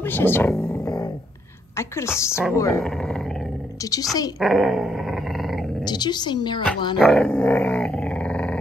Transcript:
Was just, I could have swore. Did you say marijuana?